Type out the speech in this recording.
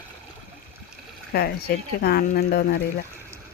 ശരിക്കും കാണുന്നുണ്ടോയെന്നറിയില്ല.